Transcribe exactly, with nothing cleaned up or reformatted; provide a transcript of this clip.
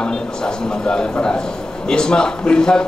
सामान्य प्रशासन मन्त्रालय पठाएको छ। यसमा पृथक।